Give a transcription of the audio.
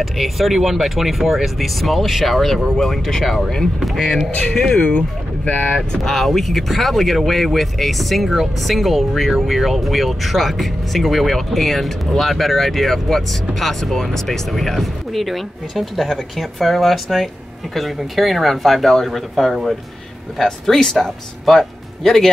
A 31 by 24 is the smallest shower that we're willing to shower in, and two, that we could probably get away with a single rear wheel truck, single wheel, and a lot better idea of what's possible in the space that we have. What are you doing? We attempted to have a campfire last night because we've been carrying around $5 worth of firewood for the past 3 stops, but yet again,